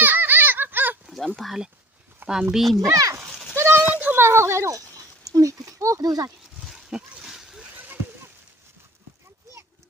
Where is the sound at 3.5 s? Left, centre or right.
Right.